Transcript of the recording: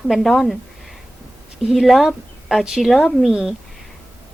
แบรนดอน She love me.